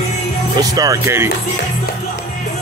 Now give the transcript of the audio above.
Let's start, Katie.